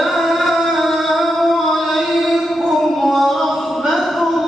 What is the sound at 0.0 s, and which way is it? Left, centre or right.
Music, centre.